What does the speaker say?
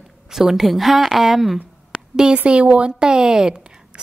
0-5 แอมป์ DC Voltage